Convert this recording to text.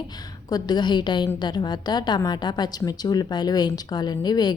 కొద్దిగా హీట్ అయిన తర్వాత టమాటా, పచ్చిమిర్చి, ఉల్లిపాయలు వేయించుకోవాలండి.